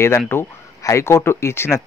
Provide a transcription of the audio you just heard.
లేదంటూ హైకోర్టు ఇచ్చిన.